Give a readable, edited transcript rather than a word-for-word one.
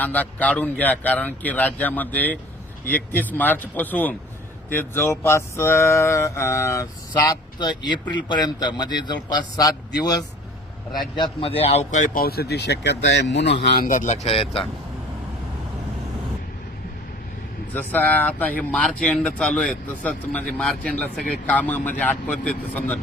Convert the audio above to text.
कांदा काढून घ्या, कारण की राज्यामध्ये 31 मार्च पासून ते जवळपास 7 एप्रिलपर्यंत, म्हणजे जवळपास 7 दिवस राज्यात मध्ये अवकाळी पावसाची शक्यता आहे, म्हणून हा अंदाज लक्षात यायचा. जसा आता हे मार्च एंड चालू आहे, तसंच म्हणजे मार्च एंडला सगळे कामं म्हणजे आटपते समजा.